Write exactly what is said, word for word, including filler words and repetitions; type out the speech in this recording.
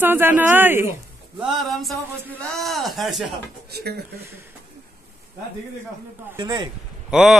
जानु है। ल राम्रोसँग बस्नु ल। हो।